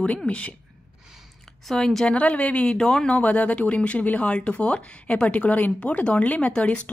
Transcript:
Turing machine. So in general way, we don't know whether the Turing machine will halt for a particular input. The only method is